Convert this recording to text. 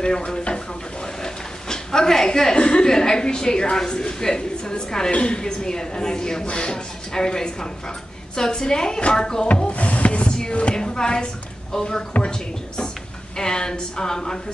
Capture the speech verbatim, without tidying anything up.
I don't really feel comfortable with it. Okay, good, good. I appreciate your honesty. Good. So this kind of gives me a, an idea of where everybody's coming from. So today our goal is to improvise over chord changes. And um, I'm